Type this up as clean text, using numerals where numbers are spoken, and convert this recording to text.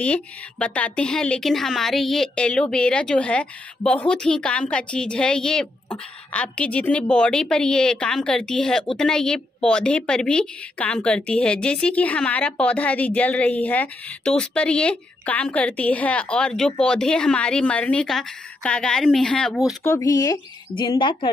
लिए बताते हैं, लेकिन हमारे ये एलोवेरा जो है बहुत ही काम का चीज़ है। ये आपके जितने बॉडी पर ये काम करती है उतना ये पौधे पर भी काम करती है। जैसे कि हमारा पौधा यदि जल रही है तो उस पर ये काम करती है, और जो पौधे हमारे मरने का कगार में है वो उसको भी ये जिंदा कर।